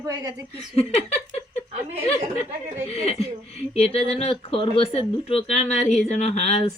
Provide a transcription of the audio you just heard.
হয়ে গেছে কি সুন্দর। আমি এই জন্য ওটাকে রেখেছি। এটা যেন খরগোশের দুটো কান আর এ যেন হাঁস।